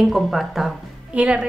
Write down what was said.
Compacta. Y la